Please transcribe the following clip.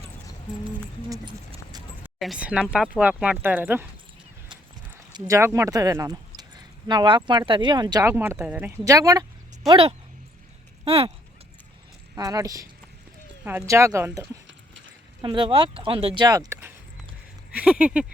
Friends, ನಮ್ಮ ಪಾಪ walk ಮಾಡ್ತಾ ಇರೋದು, ಜಾಗ್ ಮಾಡ್ತಾ ಇದ್ದೆ ನಾನು. ನಾವು ವಾಕ್ ಮಾಡ್ತಾ ಇದೀವಿ, ಅವ್ನು ಜಾಗ್ ಮಾಡ್ತಾ ಇದ್ದಾನೆ. ಜಾಗ್ ಮಾಡು, ಓಡು. ಹಾಂ ಹಾಂ ನೋಡಿ, ಹಾಂ, ಜಾಗ್ ಒಂದು ನಮ್ಮದು ವಾಕ್, ಒಂದು ಜಾಗ್.